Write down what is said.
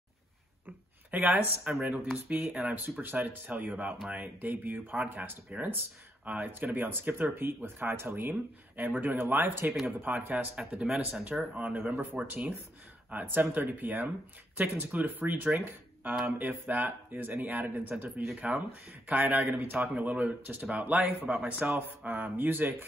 Hey guys, I'm Randall Goosby, and I'm super excited to tell you about my debut podcast appearance. It's going to be on Skip the Repeat with Kai Talim, and we're doing a live taping of the podcast at the DiMenna Center on November 14th at 7:30 p.m. Tickets include a free drink, if that is any added incentive for you to come. Kai and I are going to be talking a little bit just about life, about myself, music,